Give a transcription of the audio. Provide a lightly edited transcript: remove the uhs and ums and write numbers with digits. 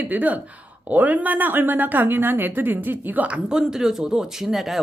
애들은 얼마나 얼마나 강인한 애들인지 이거 안 건드려줘도 지네가.